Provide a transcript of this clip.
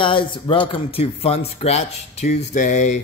Guys, welcome to Fun Scratch Tuesday.